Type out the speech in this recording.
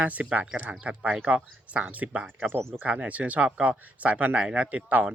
50 บาทกระถางถัดไปก็ 30 บาทครับผมลูกค้าไหนชื่นชอบก็สายพันธุ์ไหนนะติดต่อ